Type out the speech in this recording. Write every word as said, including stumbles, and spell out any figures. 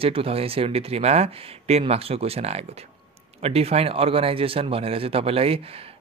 चाहिँ two thousand seventy थ्रीमा ten मार्क्सको question आएको थियो। डिफाइन अर्गनाइजेसन भनेर चाहिँ तपाईँलाई।